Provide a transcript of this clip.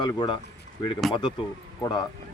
కూడా వీడికి మద్దతు కూడా.